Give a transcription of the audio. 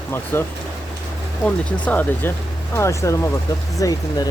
Yapmak zor. Onun için sadece ağaçlarıma bakıp zeytinlerime